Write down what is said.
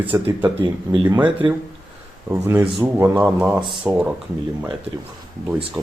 35 мм, внизу вона на 40 мм, близько.